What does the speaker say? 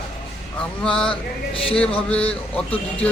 আমরা সেভাবে অত ডিটেল।